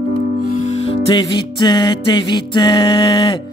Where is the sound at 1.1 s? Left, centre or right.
Centre.